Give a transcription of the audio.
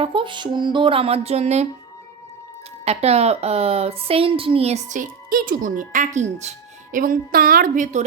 খুব সুন্দর আমার জন্যে একটা সেন্ট নিয়ে এসছে, এইটুকুনি 1 ইঞ্চ, এবং তার ভেতরে।